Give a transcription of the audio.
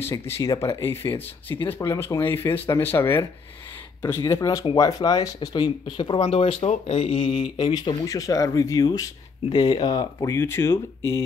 Insecticida para aphids. Si tienes problemas con aphids, dame saber. Pero si tienes problemas con whiteflies, estoy probando esto y he visto muchos reviews por YouTube y